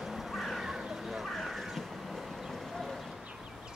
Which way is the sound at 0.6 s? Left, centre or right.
Centre.